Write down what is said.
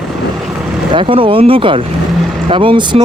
এখনও অন্ধকার এবং স্নো।